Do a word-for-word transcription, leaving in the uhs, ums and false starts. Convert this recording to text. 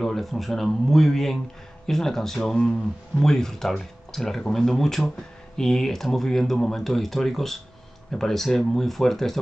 Le funciona muy bien y es una canción muy disfrutable. Se la recomiendo mucho y estamos viviendo momentos históricos. Me parece muy fuerte esto.